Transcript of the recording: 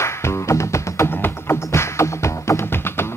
(no speech)